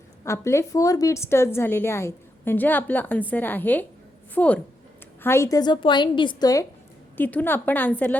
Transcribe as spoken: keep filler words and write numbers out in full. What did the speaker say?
आपले four beads touch झालेले आहेत, म्हणजे आपला आन्सर आहे फोर. हा इथे जो पॉईंट दिसतोय, तिथून आपण आन्सरला.